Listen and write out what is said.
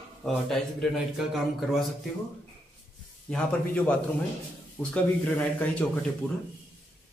Tiles granite का काम करवा सकते हो। यहाँ पर भी जो बाथरूम है उसका भी ग्रेनाइट का ही चौखट है पूरा।